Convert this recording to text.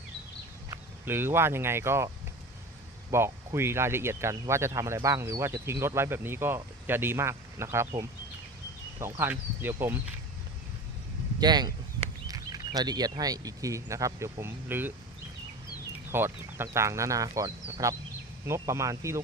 หรือว่ายังไงก็ บอกคุยรายละเอียดกันว่าจะทำอะไรบ้าง หรือว่าจะทิ้งรถไว้แบบนี้ก็จะดีมากนะครับผม สองคัน เดี๋ยวผม แจ้ง รายละเอียดให้อีกทีนะครับ เดี๋ยวผมรื้อ ถอดต่างๆ นานาก่อนนะครับ งบประมาณที่ลูก